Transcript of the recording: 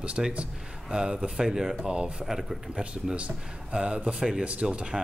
States, the failure of adequate competitiveness, the failure still to have.